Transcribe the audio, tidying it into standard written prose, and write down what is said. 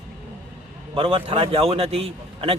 બરોબર, થરાદ જવું નથી અને.